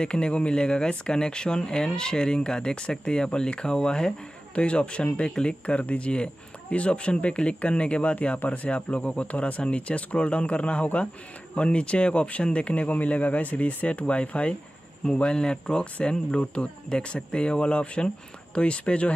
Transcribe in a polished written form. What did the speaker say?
देखने को मिलेगा guys connection and sharing का, देख सकते हैं यहाँ पर लिखा हुआ है। तो इस ऑप्शन पे क्लिक कर दीजिए। इस ऑप्शन पे क्लिक करने के बाद यहाँ पर से आप लोगों को थोड़ा सा नीचे स्क्रॉल डाउन करना होगा और नीचे एक ऑप्शन देखने को मिलेगा guys reset wifi mobile networks and Bluetooth, देख सकते हैं ये वाला ऑप्शन। तो इस पे जो